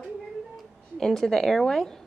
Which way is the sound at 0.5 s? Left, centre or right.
Centre.